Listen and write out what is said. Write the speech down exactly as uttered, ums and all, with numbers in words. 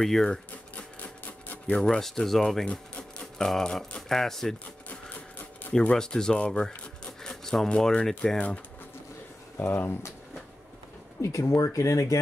Your, your rust dissolving uh, acid, your rust dissolver. So I'm watering it down. Um, you can work it in again.